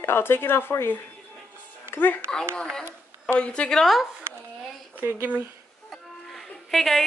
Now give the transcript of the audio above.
I'll take it off for you. Come here. I know. Oh, you took it off? Yeah. Okay, give me. Hey guys.